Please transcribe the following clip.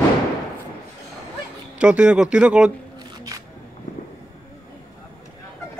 चलो तीनों करो, तीनों करो।